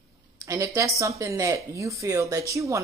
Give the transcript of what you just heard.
And if that's something that you feel that you want